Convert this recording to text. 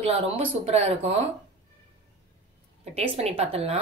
ரொம்ப சூப்பராக இருக்கும். இப்போ டேஸ்ட் பண்ணி பார்த்துடலாம்.